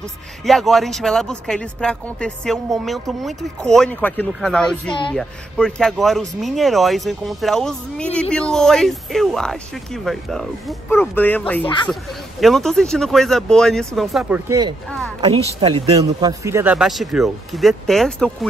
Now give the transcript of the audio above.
E agora a gente vai lá buscar eles pra acontecer um momento muito icônico aqui no canal, eu diria. Porque agora os mini-heróis vão encontrar os mini vilões. Eu acho que vai dar algum problema isso. Acha, Felipe? Eu não tô sentindo coisa boa nisso não, sabe por quê? A gente tá lidando com a filha da Batgirl, que detesta o Coringa.